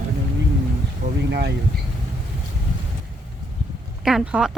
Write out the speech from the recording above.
มันยังวิ่งพอวิ่งได้อยู่ การเพาะ